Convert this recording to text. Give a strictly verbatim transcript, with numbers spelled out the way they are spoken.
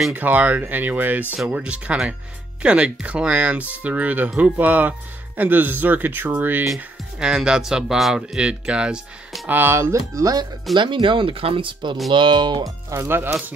Card anyways, so we're just kind of gonna glance through the Hoopa and the Xurkitree, and that's about it, guys. Uh, let, let, let me know in the comments below, uh, let us